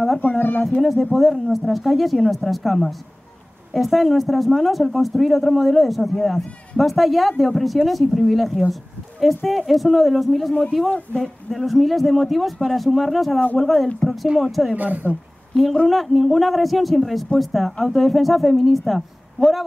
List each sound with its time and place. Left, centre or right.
0.4 s a sound: left
0.7 s speech: centre
15.0 s a woman's voice: right
15.5 s speech: centre